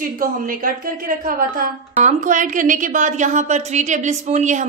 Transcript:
जिनको हमने कट करके रखा हुआ था। आम को ऐड करने के बाद यहाँ पर 3 टेबलस्पून ये।